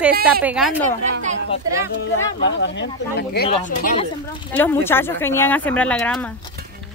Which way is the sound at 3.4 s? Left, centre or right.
Left.